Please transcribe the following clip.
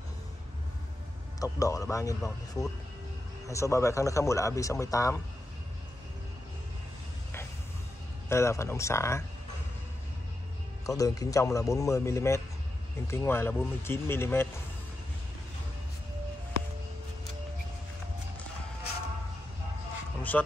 Tốc độ là 3.000 vòng một phút. Hệ số bảo vệ kháng nước kháng bụi là IP68. Đây là phần ống xả, có đường kính trong là 40 mm, đường kính ngoài là 49 mm. Công suất.